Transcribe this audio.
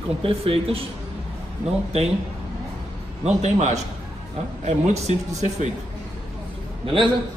Ficam perfeitas, não tem mágica, tá? É muito simples de ser feito. Beleza?